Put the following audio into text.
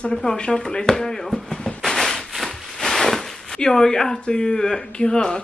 Passade på att köpa lite grejer. Jag äter ju gröt.